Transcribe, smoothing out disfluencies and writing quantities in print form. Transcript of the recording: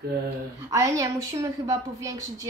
Ale nie, musimy chyba powiększyć.